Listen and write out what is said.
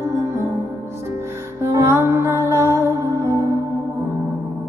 The most, the one I love the most.